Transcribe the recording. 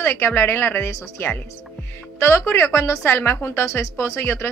De qué hablar en las redes sociales. Todo ocurrió cuando Salma junto a su esposo y otros